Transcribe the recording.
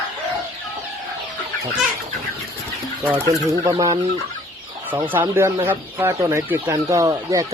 ครับ ก็จนถึงประมาณ 2-3 เดือนนะครับ ถ้าตัวไหนจิกกันก็แยก